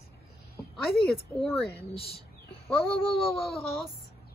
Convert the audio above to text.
I think it's orange. Whoa, whoa, whoa, whoa, whoa, Hoss.